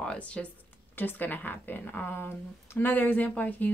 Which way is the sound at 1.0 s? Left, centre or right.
Left.